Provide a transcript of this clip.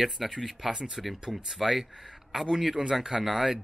Jetzt natürlich passend zu dem Punkt 2. Abonniert unseren Kanal,